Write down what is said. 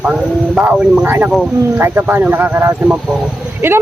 Pang baon ng mga anak ko, kahit pa paano nakakaraos naman po ako. Ilan